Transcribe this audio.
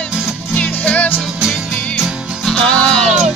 It hurts so greatly. Out.